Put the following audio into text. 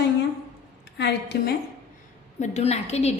અહીંયા આ રીતે મેં બધું નાખી દીધું.